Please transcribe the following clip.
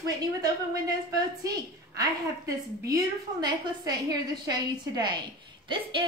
Whitney with Open Windows Bowtique. I have this beautiful necklace set here to show you today. This